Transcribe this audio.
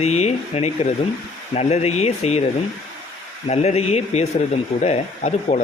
நல்லதையே நினைக்கிறதும் நல்லதையே செய்கிறதும் நல்லதையே பேசுகிறதும் கூட அது போல.